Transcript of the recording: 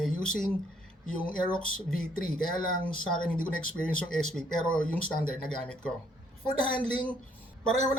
Using yung Aerox V3. Kaya lang sa akin hindi ko na-experience yung SP, pero yung standard na gamit ko. For the handling, pareho.